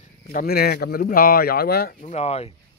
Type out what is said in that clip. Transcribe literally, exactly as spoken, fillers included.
Cầm đi nè, cầm này, đúng rồi, giỏi quá, đúng rồi.